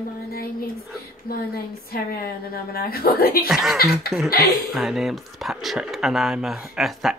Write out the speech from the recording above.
My name is Terry Ann and I'm an alcoholic. My name's Patrick and I'm a sex